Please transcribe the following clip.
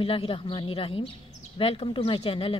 Bismillahirrahmanirrahim. Welcome to my channel.